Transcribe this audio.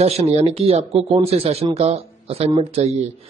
Session यानी कि आपको कौन से सेशन का असाइनमेंट चाहिए।